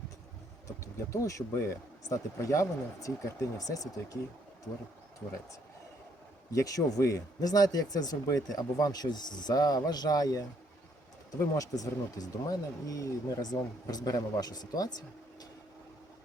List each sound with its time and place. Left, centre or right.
0.8 s speech: left
6.5 s speech: left